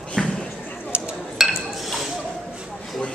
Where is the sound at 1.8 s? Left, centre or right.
Centre.